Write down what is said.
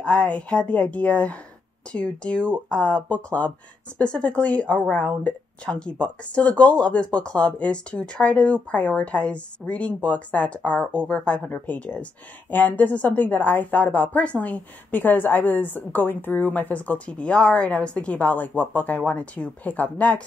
I had the idea to do a book club specifically around chunky books. So the goal of this book club is to try to prioritize reading books that are over 500 pages. And this is something that I thought about personally because I was going through my physical TBR and I was thinking about like what book I wanted to pick up next.